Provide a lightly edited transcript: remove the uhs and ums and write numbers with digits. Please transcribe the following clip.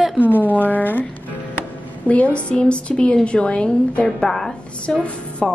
Bit more. Leo seems to be enjoying their bath so far.